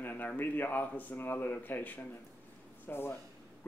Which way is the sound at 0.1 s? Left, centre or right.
Left.